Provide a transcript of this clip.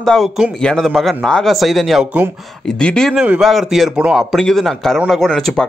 சமந்தாவுக்கும் எனது மகன் நாக சைதன்யாவுக்கும் திடீர்னு விவாகரத்து ஏற்படும் அப்படிங்கிறது நான் கருணை கூட நினச்சி பார்க்க.